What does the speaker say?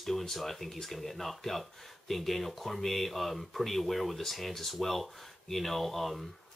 Doing so, I think he's going to get knocked out. I think Daniel Cormier, pretty aware with his hands as well. You know,